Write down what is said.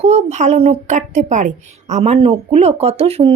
খুব ভালো নখ কাটতে পারে। আমার নখগুলো কত সুন্দর।